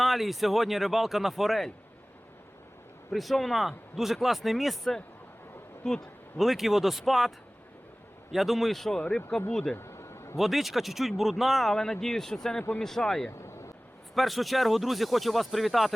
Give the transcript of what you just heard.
І сьогодні рибалка на форель. Прийшов на дуже класне місце. Тут великий водоспад. Я думаю, що рибка буде. Водичка чуть-чуть брудна, але надіюсь, що це не помішає. В першу чергу, друзі, хочу вас привітати.